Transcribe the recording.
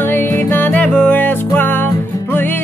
I never ask why. Please.